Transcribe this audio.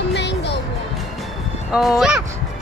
Mango one. Oh. Yeah.